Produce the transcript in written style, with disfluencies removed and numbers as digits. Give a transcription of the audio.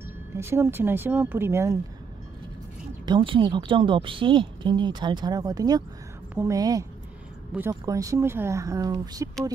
시금치는 심어 뿌리면 병충해 걱정도 없이 굉장히 잘 자라거든요. 봄에 무조건 심으셔야 씨 뿌리.